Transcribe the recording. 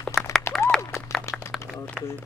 Okay.